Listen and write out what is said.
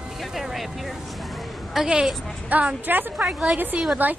You can fit right up here. Okay, Jurassic Park Legacy would like